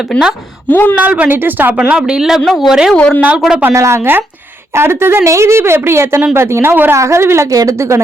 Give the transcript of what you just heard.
அப்படின்னா 3 நாள் பண்ணிட்டு ஸ்டாப் பண்ணலாம். அப்படி இல்லை அப்படின்னா ஒரே ஒரு நாள் கூட பண்ணலாங்க. அடுத்தது நெய் தீபம் எப்படி ஏற்றணும்னு பார்த்தீங்கன்னா, ஒரு அகல் விளக்கு எடுத்துக்கணும்.